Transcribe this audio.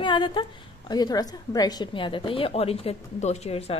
में आ जाता है और ये थोड़ा सा ब्राइट शेड में आ जाता है। ये ऑरेंज के दो शेड्स आ।